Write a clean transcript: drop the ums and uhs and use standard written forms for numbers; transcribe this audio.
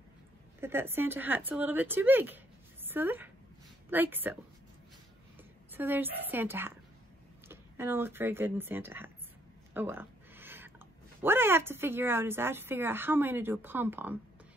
That Santa hat's a little bit too big. So there, like so. So there's the Santa hat. I don't look very good in Santa hats. Oh well. What I have to figure out is I have to figure out how am I going to do a pom-pom.